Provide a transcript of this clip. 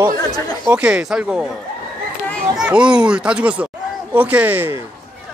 오케이, 살고. 어우, 다 죽었어. 오케이.